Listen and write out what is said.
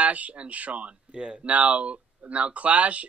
And Sean. Yeah. Now Clash.